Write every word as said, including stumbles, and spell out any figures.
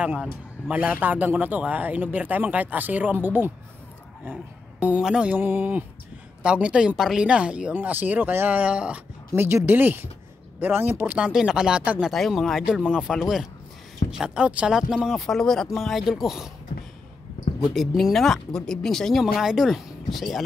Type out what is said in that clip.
Malatagan ko na to, ha. Inovertime kahit asero ang bubong. Ayan. Yung ano, yung tawag nito, yung parlina, yung asero, kaya medyo delay. Pero ang importante, nakalatag na tayo mga idol, mga follower. Shout out sa lahat ng mga follower at mga idol ko. Good evening na nga. Good evening sa inyo mga idol. Say.